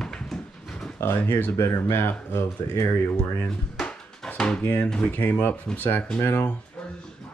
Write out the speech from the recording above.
And here's a better map of the area we're in. So again, we came up from Sacramento.